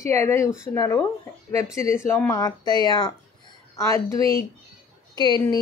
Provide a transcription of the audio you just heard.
అయితే చూస్తున్నారు వెబ్ సిరీస్లో మా అత్తయ్య, అద్విక్, కెన్నీ.